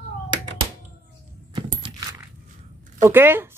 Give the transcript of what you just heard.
Oke.